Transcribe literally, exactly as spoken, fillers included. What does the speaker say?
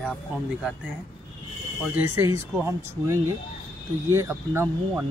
आपको हम दिखाते हैं। और जैसे ही इसको हम छुएंगे तो ये अपना मुंह।